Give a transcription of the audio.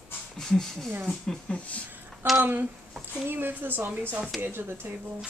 Yeah. Can you move the zombies off the edge of the table?